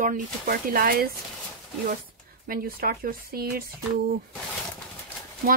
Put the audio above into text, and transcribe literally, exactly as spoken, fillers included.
Don't need to fertilize your when you start your seeds. You